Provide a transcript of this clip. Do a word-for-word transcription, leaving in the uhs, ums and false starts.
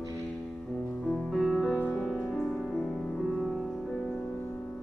(no speech)